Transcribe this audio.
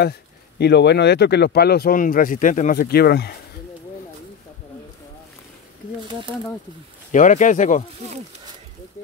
Y lo bueno de esto es que los palos son resistentes, no se quiebran. ¿Y ahora qué, seco?